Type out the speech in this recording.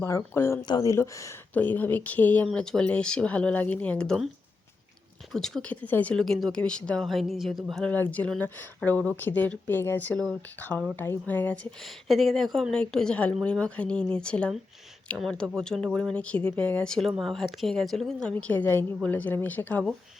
বারণ করলাম তাও দিল। তো এইভাবে খেয়েই আমরা চলে এসেছি, ভালো লাগেনি একদম। পুচকু খেতে চাইছিলো কিন্তু ওকে বেশি দেওয়া হয়নি, যেহেতু ভালো লাগছিলো না, আর ওরও খিদের পেয়ে গেছিলো, ওর খাওয়ারও টাইম হয়ে গেছে। এদিকে দেখো আমরা একটু ঝালমুড়ি মাখা নিয়ে নিয়েছিলাম। আমার তো প্রচণ্ড পরিমাণে খিদে পেয়ে গেছিলো, মা ভাত খেয়ে গেছিলো কিন্তু আমি খেয়ে যাইনি, বলেছিলাম এসে খাবো।